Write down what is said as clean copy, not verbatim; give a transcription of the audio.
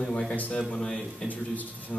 Like I said when I introduced the film.